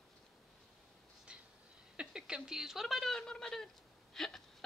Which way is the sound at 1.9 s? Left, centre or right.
Centre.